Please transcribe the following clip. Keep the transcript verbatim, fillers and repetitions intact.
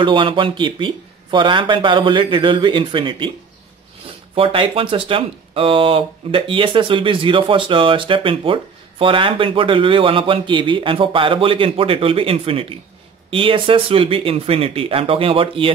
To one upon K P. For ramp and parabolic it will be infinity. For type one system, uh, the E S S will be zero for uh, step input. For ramp input it will be one upon K B, and for parabolic input it will be infinity. E S S will be infinity. I am talking about E S.